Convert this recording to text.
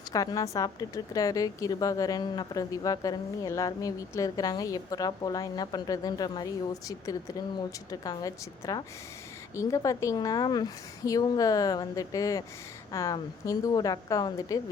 கர்ணா சாப்பிட்டுட்டு இருக்கிறாரு. கிருபாகரன் அப்புறம் திவாகரன் எல்லாருமே வீட்டில் இருக்கிறாங்க. எப்படா போகலாம், என்ன பண்ணுறதுன்ற மாதிரி யோசிச்சு திரு திருன்னு முழிச்சிட்ருக்காங்க சித்ரா. இங்கே பார்த்தீங்கன்னா இவங்க வந்துட்டு இந்துவோட அக்கா வந்துட்டு.